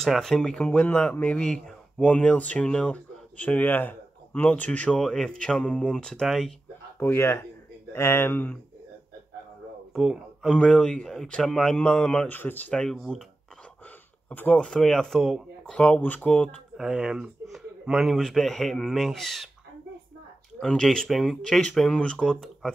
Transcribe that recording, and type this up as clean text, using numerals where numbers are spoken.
I think we can win that, maybe 1-0, 2-0. So yeah, I'm not too sure if Cheltenham won today, but yeah, but I'm really excited. My man of the match for today would, I've got three. I thought Clark was good, Manny was a bit hit and miss, and Jay Spain was good. I